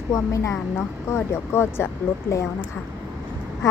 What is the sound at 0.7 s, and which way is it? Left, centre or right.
Speech, left.